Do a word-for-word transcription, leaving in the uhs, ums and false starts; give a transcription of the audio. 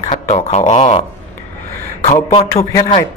คัดต่อเขาอ้อ เขาปอทุบเฮ็ดให้